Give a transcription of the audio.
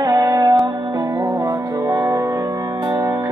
보아도.